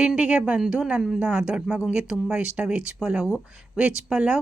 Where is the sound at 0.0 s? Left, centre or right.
Centre.